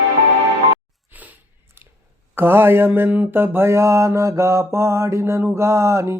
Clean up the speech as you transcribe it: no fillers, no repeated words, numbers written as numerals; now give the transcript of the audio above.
కాయమెంత భయానగా పాడినను గాని.